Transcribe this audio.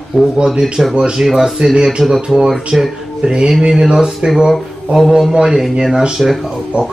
Ugodniče Božji Vasilije čudotvorče, primi milostivo ovo moljenje naše kao.